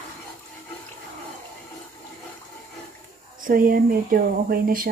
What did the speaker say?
So, yan, medyo okay na siya.